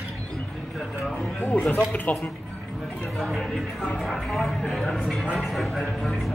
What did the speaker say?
Oh, das ist auch getroffen.